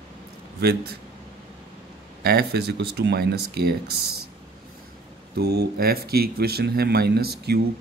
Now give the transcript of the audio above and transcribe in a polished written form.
With F is equals to minus kx। तो F की equation है minus Q।